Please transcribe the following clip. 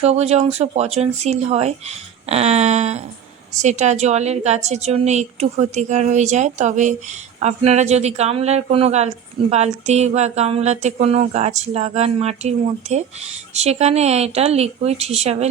সবুজ অংশ পচনশীল হয়, সেটা জলের গাছের জন্য একটু ক্ষতিকর হয়ে যায়। তবে আপনারা যদি গামলার কোনো বালতি বা গামলাতে কোনো গাছ লাগান মাটির মধ্যে, সেখানে এটা লিকুইড হিসাবে।